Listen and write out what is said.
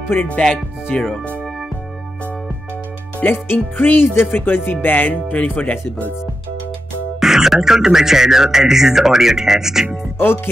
Put it back to 0. Let's increase the frequency band 24 decibels. Welcome to my channel, and this is the audio test.